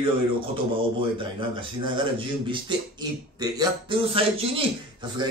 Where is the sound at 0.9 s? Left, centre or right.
Centre.